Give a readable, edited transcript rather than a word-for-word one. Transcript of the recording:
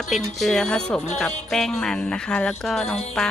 เป็นเกลือผสมกับแป้งมันนะคะ แล้วก็น้องปา